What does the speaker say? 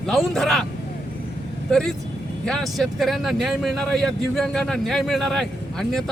लावून धरा, तरीच ह्या शेतकऱ्यांना न्याय मिळणार आहे, या दिव्यांगांना न्याय मिळणार आहे, अन्यथा.